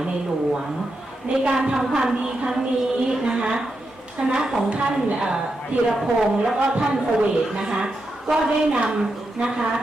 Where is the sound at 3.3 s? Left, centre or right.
Centre.